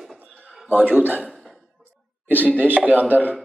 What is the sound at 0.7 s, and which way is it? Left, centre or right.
Speech, right.